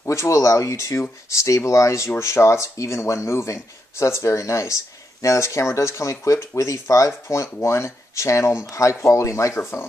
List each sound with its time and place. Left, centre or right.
0.0 s speech: left
9.6 s speech: left